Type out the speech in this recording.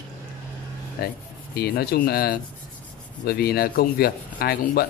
Đấy, thì nói chung là bởi vì là công việc ai cũng bận.